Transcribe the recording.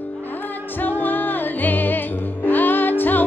Atawale.